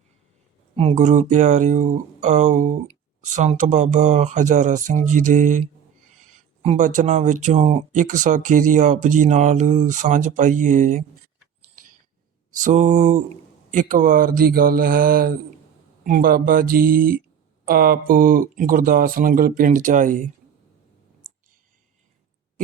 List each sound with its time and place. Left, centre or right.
0.8 s speech: right
6.6 s speech: right
12.6 s speech: right